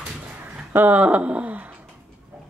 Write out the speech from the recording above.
Oh.